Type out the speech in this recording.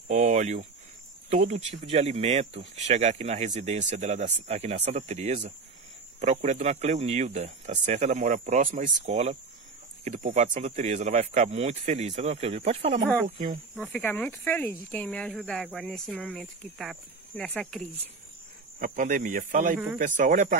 Óleo, todo tipo de alimento que chegar aqui na residência dela, aqui na Santa Teresa, procure a dona Cleonilda, tá certo? Ela mora próxima à escola aqui do povoado de Santa Teresa. Ela vai ficar muito feliz, tá, dona Cleonilda? Pode falar mais um pouquinho. Vou ficar muito feliz de quem me ajudar agora nesse momento que tá nessa crise. A pandemia. Fala aí pro pessoal, olha pra